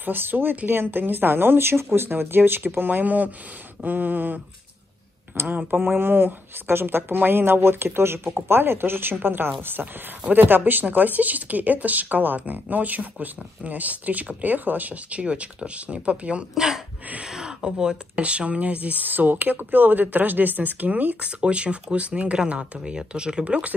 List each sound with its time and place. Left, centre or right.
0.0 s speech: right
5.8 s speech: right
16.5 s speech: centre
18.1 s speech: right
21.2 s speech: right